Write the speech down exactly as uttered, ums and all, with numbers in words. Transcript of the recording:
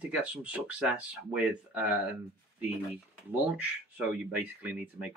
To get some success with um, the launch, so you basically need to make